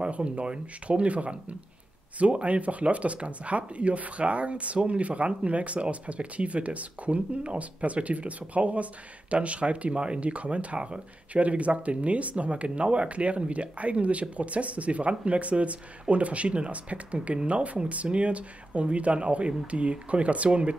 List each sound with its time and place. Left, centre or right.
0.0 s speech: right